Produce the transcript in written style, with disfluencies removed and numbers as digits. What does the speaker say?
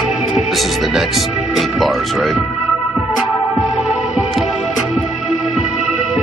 This is the next 8 bars, right?